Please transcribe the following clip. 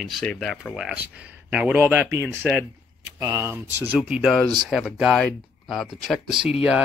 And save that for last. Now, with all that being said, Suzuki does have a guide to check the CDI.